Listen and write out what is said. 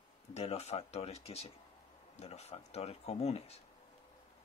De los factores comunes.